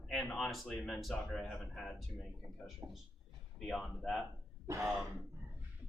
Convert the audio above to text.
And honestly, in men's soccer, I haven't had too many concussions beyond that.